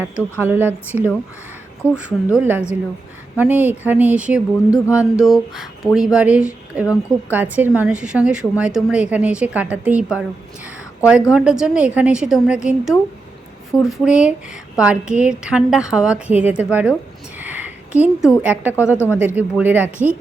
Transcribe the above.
এত ভালো লাগছিল, খুব সুন্দর লাগছিল। মানে এখানে এসে বন্ধু বান্ধব, পরিবারের এবং খুব কাছের মানুষের সঙ্গে সময় তোমরা এখানে এসে কাটাতেই পারো। কয়েক ঘন্টার জন্য এখানে এসে তোমরা কিন্তু ফুরফুরে পার্কের ঠান্ডা হাওয়া খেয়ে যেতে পারো। কিন্তু একটা কথা তোমাদেরকে বলে রাখি।